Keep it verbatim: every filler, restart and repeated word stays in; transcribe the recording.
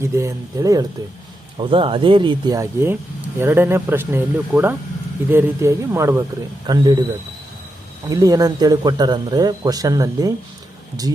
ಇದೆ ಅಂತೇಳಿ ಹೇಳ್ತೀವಿ, ಹೌದಾ? ಅದೇ ರೀತಿಯಾಗಿ ಎರಡನೇ ಪ್ರಶ್ನೆಯಲ್ಲಿ ಕೂಡ ಇದೇ ರೀತಿಯಾಗಿ ಮಾಡ್ಬೇಕ್ರಿ, ಕಂಡುಹಿಡಿಬೇಕು. ಇಲ್ಲಿ ಏನಂತೇಳಿ ಕೊಟ್ಟಾರಂದರೆ ಕ್ವಶನ್ನಲ್ಲಿ ಜಿ.